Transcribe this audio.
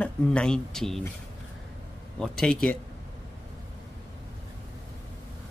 19. I'll take it.